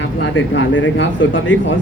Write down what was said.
ปลาเด็ดขาดเลยนะครับ ส่วนตอนนี้ขอ